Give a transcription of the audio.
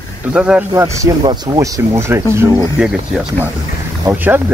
Туда даже 27-28 уже тяжело бегать и осматривать. А вот сейчас.